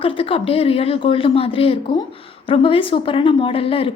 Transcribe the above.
பார்க்குறதுக்கு அப்படியே real gold மாதிரியே இருக்கும். ரொம்பவே சூப்பரான மாடலில் இருக்குது.